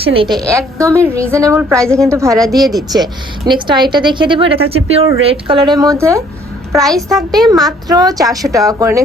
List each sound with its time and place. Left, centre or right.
0.0 s a woman's voice: right
6.8 s a child's voice: centre
7.4 s a woman's voice: centre